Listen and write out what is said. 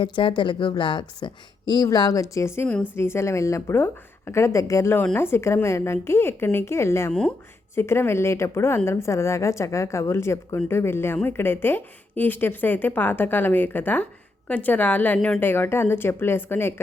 HR Telugu vlogs. ఈ vlog వచ్చేసి మేము శ్రీశైలం వెళ్ళినప్పుడు అక్కడ దగ్గరలో ఉన్న శిఖరం వెళ్ళడానికి ఎక్కడికి వెళ్ళాము. శిఖరం వెళ్ళేటప్పుడు అందరం సరదాగా చక్కగా కబుర్లు చెప్పుకుంటూ వెళ్ళాము. ఇక్కడైతే ఈ స్టెప్స్ అయితే పాతకాలమే కదా, కొంచెం రాళ్ళు అన్నీ ఉంటాయి కాబట్టి అందరూ చెప్పులు వేసుకొని.